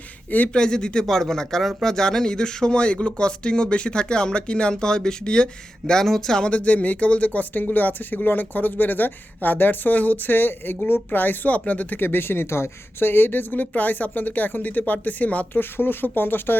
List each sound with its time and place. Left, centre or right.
0.3 s speech: left
0.5 s speech: centre
1.0 s speech: centre
6.5 s speech: left
11.9 s a woman's voice: left
15.5 s a woman's voice: left